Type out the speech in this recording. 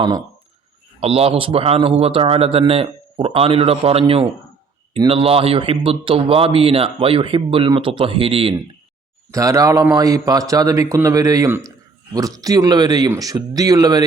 അള്ളാഹു സുബ്ഹാനഹു വതആല തന്നെ ഖുർആനിലൂടെ പറഞ്ഞു, ഇന്നല്ലാഹു യുഹിബ്ബുത്ത് തവ്വാബീന വയുഹിബ്ബുൽ മുത്തത്വഹിരീൻ. ധാരാളമായി പാശ്ചാത്തപിക്കുന്നവരെയും വൃത്തിയുള്ളവരെയും ശുദ്ധിയുള്ളവരെയും.